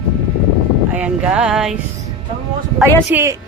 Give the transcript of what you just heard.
Ayan guys. Ayan si.